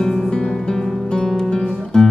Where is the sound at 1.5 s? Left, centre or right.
Centre.